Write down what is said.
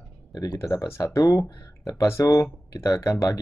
Jadi kita dapat 1. Lepas tu kita akan bagi.